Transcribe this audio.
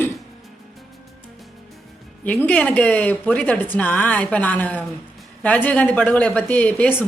எங்கே எனக்கு பொறி தட்டுச்சுன்னா, இப்போ நான் ராஜீவ்காந்தி படுகொலையை பற்றி பேசும்.